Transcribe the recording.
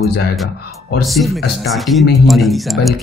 हो जाएगा। और सिर्फ स्टार्टिंग में ही नहीं बल्कि।